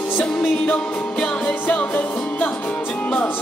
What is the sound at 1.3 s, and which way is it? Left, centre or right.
Music, left.